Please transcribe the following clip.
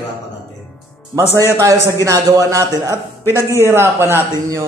Masaya tayo sa ginagawa natin at pinaghihirapan natin yung